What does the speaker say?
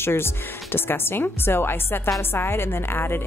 Texture's disgusting. So I set that aside and then added